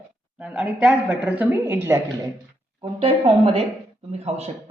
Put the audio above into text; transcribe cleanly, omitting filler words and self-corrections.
आणि त्याच बॅटरचं मी इडल्या केल्या आहेत. कोणत्याही फॉर्ममध्ये तुम्ही खाऊ शकता.